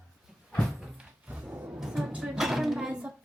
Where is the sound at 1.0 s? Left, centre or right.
Centre.